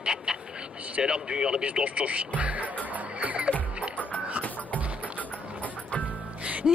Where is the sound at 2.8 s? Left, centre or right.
Right.